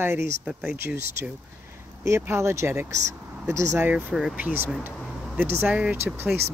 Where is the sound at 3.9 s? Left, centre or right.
Right.